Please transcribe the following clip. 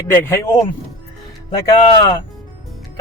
ด็กๆให้อุ้ม แล้วก็